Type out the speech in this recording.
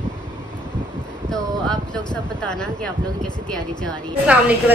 तो आप लोग सब बताना कि आप लोग की कैसी तैयारी जा रही है। अस्सलाम।